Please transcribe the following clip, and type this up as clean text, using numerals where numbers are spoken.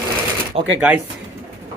Okay guys.